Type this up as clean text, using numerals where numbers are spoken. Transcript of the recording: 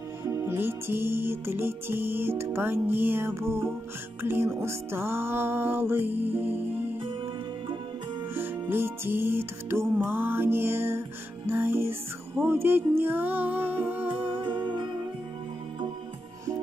Летит, летит по небу клин усталый, летит в тумане на исходе дня.